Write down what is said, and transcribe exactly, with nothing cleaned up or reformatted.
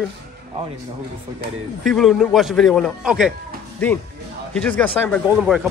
I don't even know who the fuck that is. People who watch the video will know. Okay, Dean, he just got signed by Golden Boy a couple.